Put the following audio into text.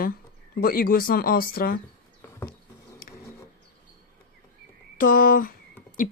Bo igły są ostre. To i